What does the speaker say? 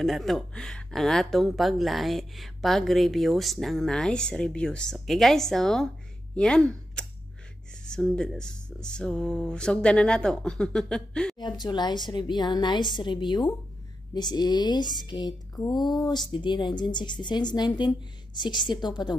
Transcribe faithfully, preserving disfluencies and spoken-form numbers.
Na to ang atong pag pag-reviews ng nice reviews. Okay guys, so yan. Sund so sugdan na nato. We have July's review, nice review. This is Kate Kuz, D D nineteen sixty, since nineteen sixty-two pa to.